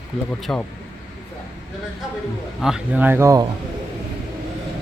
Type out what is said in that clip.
คุณแล้วกดชอบ อ่ะยังไงก็